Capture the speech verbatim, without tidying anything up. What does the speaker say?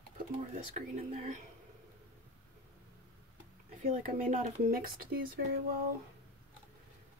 Put more of this green in there. I feel like I may not have mixed these very well.